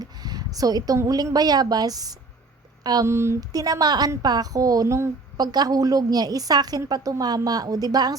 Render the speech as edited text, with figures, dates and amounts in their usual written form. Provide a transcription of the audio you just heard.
So itong uling bayabas, tinamaan pa ako nung pagkahulog niya, isakin pa tumama. O di ba ang